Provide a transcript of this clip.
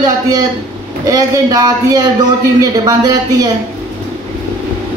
जाती है, 1 घंटा आती है, 2-3 घंटे बंद रहती है।